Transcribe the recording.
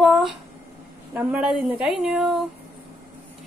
അപ്പോ നമ്മുടെ ഇന്ന് കഴിഞ്ഞു.